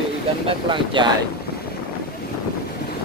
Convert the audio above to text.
Đánh bắt làng chài.